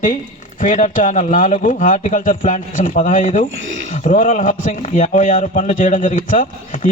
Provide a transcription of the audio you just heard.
Feeder channel 4, horticulture plantation 15, rural housing 56 పనులు చేయడం జరిగింది సార్.